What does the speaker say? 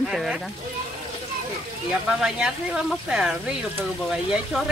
¿Verdad? Sí, y ya para bañarse íbamos para el río, pero como había hecho.